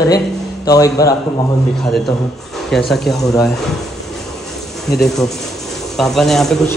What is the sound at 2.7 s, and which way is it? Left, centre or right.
Speech, centre.